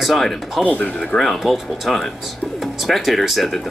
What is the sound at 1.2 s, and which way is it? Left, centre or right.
Speech, centre.